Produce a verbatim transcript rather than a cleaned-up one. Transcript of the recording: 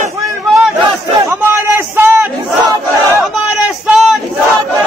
हमारे साथ, हमारे साथ।